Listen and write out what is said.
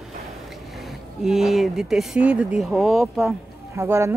E de tecido, de roupa. Agora no